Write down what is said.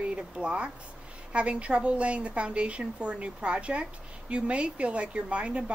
Creative blocks, having trouble laying the foundation for a new project. You may feel like your mind and